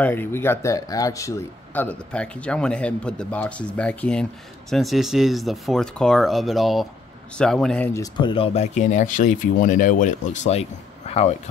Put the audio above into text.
Alrighty, we got that actually out of the package. I went ahead and put the boxes back in since this is the fourth car of it all. So I went ahead and just put it all back in. Actually, if you want to know what it looks like, how it